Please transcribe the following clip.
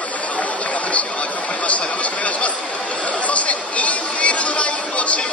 大きな拍手が沸き起こりました。よろしくお願いします。そしてインフィールドラインを注目。